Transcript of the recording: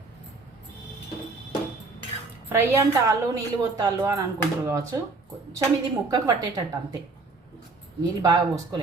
Fry అంటే వాళ్ళు నీళ్ళు పోతాళ్ళు అని అనుకుంటారు కావచ్చు. కొంచెం ఇది ముక్కకు పట్టేటట్టు అంతే, నీళ్ళు బాగా పోసుకోలేదు.